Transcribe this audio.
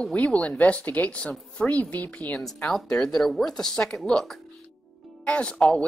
We will investigate some free VPNs out there that are worth a second look. As always,